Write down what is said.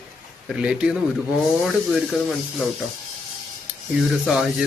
Relate ചെയ്യുന്ന ഒരുപാട് പേർക്ക് അത് മനസ്സിലാവും കേട്ടോ. ഈ ഒരു സാഹചര്യം.